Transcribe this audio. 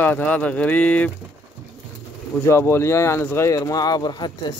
هذا غريب وجابوا لي يعني صغير ما عابر حتى.